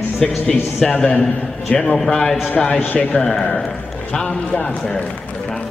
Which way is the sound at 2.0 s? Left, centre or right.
Centre.